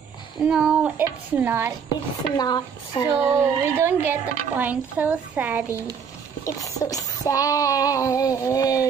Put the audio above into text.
No, it's not. It's not. So we don't get the point. So saddy. It's so sad.